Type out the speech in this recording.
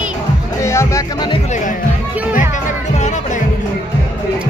अरे यार back camera नहीं खुलेगा यार। क्यों? Back camera video बनाना पड़ेगा वीडियो।